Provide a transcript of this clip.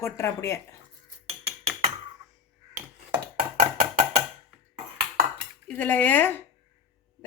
கொட்டுறேன் அப்படியே. இதுலையே.